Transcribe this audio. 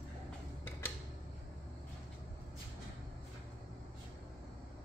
(no speech)